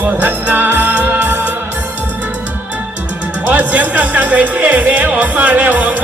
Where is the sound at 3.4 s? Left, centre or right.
Right.